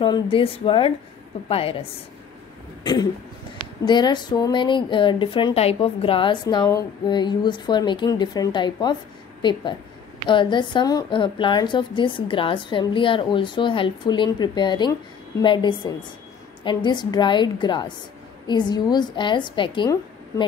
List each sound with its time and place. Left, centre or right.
0.0 s a woman's voice: left
2.8 s cough: centre
3.8 s a woman's voice: centre